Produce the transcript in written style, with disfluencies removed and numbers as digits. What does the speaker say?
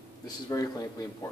This is very clinically important.